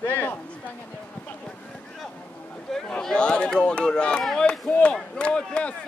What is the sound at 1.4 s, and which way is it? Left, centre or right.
Boat, centre.